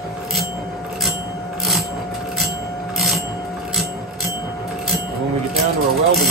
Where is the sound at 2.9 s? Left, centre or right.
Centre.